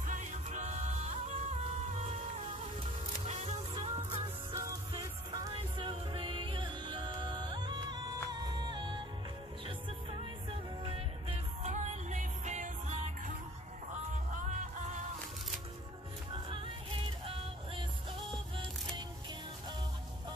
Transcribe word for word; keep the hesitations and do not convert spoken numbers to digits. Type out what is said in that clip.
Just to find somewhere that finally feels like home. Oh, oh, oh. I hate all this overthinking. Oh.